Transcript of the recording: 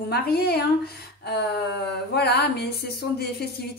Mariez, hein. Voilà, mais ce sont des festivités.